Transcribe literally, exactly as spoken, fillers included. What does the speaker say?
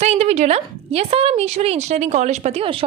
So இந்த வீடியோவில் SRM Eswari engineering college பற்றி ஒரு.